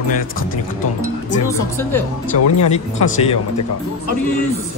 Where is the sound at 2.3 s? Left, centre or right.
Left.